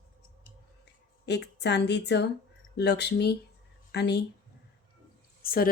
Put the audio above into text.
एक चांदीचं लक्ष्मी आणि.